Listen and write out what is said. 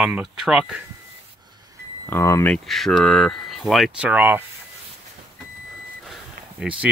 On the truck, make sure lights are off, AC